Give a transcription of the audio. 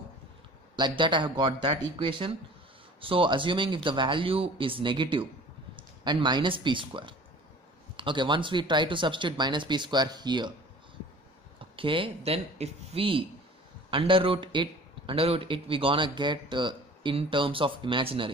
Like that I have got that equation. So assuming if the value is negative and minus p square. Okay, once we try to substitute minus p square here, okay, then if we under root it, we gonna get in terms of imaginary.